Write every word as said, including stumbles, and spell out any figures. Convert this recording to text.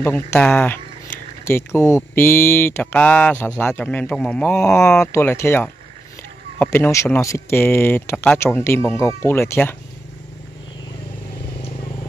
Bông ta chỉ cu pi cho cá là là cho mình bông mò mò tua lại thế rồi họ bên nó số nó sẽ chế cho cá trồng tim bông gầu cú lại thế.